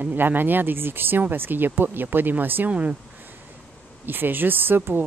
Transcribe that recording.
La manière d'exécution, parce qu'il n'y a pas d'émotion, là. Il fait juste ça pour.